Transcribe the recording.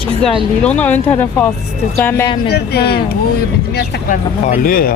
Güzel değil. Onu ön tarafa as istiyor. Ben beğenmedim. Güzel değil. Bu bizim yaştaklarından. Parlıyor ya.